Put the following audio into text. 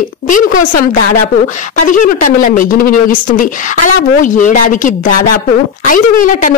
దీనికోసం దాదాపు 15 టన్నుల నెయ్యిని వినియోగిస్తుంది. అలా ఓ ఏడాదికి దాదాపు 5,000 టన్నుల.